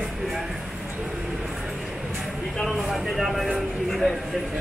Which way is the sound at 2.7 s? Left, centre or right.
Centre.